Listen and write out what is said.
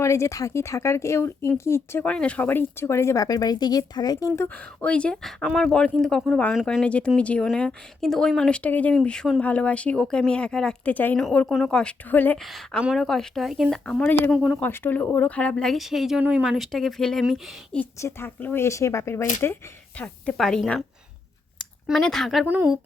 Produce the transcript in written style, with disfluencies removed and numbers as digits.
করে যে থাকি, থাকার কেউ কি ইচ্ছে করে না? সবারই ইচ্ছে করে যে বাপের বাড়িতে গিয়ে থাকায়। কিন্তু ওই যে আমার বর কিন্তু কখনো বারণ করে না যে তুমি যেও না। কিন্তু ওই মানুষটাকে যে আমি ভীষণ ভালোবাসি, ওকে আমি একা রাখতে চাই না। ওর কোনো কষ্ট হলে আমারও কষ্ট হয়, কিন্তু আমারও যেরকম কোনো কষ্ট হলে ওরও খারাপ লাগে। সেই জন্য ওই মানুষটাকে ফেলে আমি ইচ্ছে থাকলেও এসে বাপের বাড়িতে থাকতে পারি না, মানে থাকার কোনো।